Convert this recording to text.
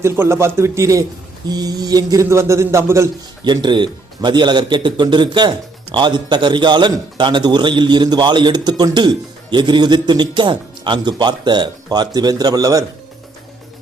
கொல்ல பார்த்து விட்டீரே, எங்கிருந்து வந்தது இந்த அம்புகள் என்று மதியழகர் கேட்டுக்கொண்டிருக்க, ஆதித்த கரிகாலன் தனது உரையில் இருந்து வாளை எடுத்துக்கொண்டு எகிரி குதித்து நிற்க, அங்கு பார்த்த பார்த்திபேந்திர பல்லவர்,